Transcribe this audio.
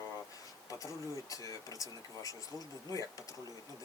Патрулюють працівники вашої служби. Ну як патрулюють, ну.